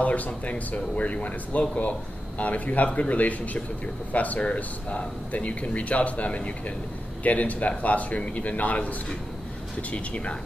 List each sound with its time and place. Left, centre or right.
0.0 s speech: left